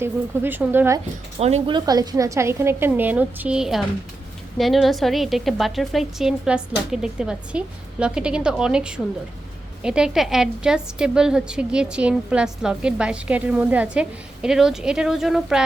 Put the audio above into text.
এগুলো খুবই সুন্দর হয়। অনেকগুলো কালেকশন আছে। আর এখানে একটা ন্যানো না সরি, এটা একটা butterfly chain plus Locket দেখতে পাচ্ছি। লকেটটা কিন্তু অনেক সুন্দর। এটা একটা অ্যাডজাস্টেবল হচ্ছে গিয়ে চেন প্লাস লকেট, 22 ক্যারেটের মধ্যে আছে। এটার ওজনও প্রায়।